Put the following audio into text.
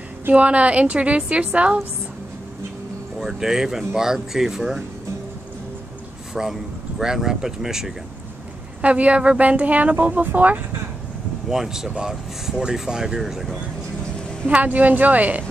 You want to introduce yourselves? We're Dave and Barb Keiffer from Grand Rapids, Michigan. Have you ever been to Hannibal before? Once, about 45 years ago. And how'd you enjoy it?